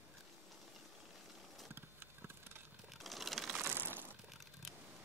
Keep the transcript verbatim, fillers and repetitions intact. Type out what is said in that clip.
(no speech)